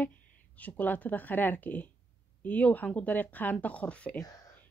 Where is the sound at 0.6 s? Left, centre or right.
Left.